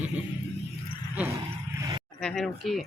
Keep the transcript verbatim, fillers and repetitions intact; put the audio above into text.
อืม แพ้ให้นกกี้